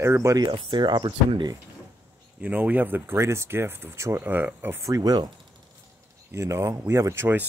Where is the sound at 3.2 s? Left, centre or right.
Right.